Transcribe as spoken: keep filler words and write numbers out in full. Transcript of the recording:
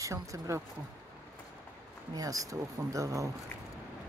Dziesiątym roku miasto ufundował.